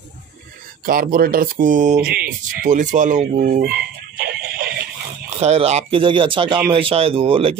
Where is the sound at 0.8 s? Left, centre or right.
Right.